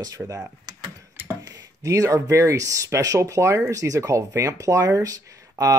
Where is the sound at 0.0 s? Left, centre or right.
Right.